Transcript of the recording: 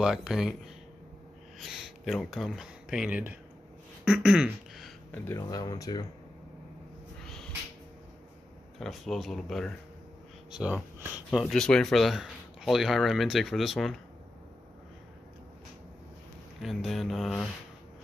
Black paint. They don't come painted. I did on that one too. Kind of flows a little better. So, just waiting for the Holley High Ram intake for this one. And then